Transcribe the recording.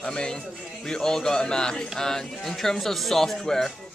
I mean, we all got a Mac, and in terms of software,